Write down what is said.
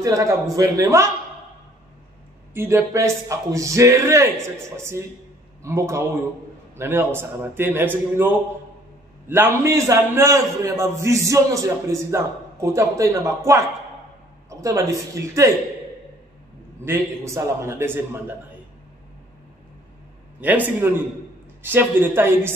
Na kati ya gouvernement, UDPS akogérer cette fois-ci mboka oyo na ndenge akosakana te. Nayebisaki bino la mise en œuvre ya bavision nyonso ya président, kote akutani na bacouacs, akutani na badifficulté, nde ekosalama na deuxième mandat na ye. Nayebisi bino nini? Chef de l'État ayebisi.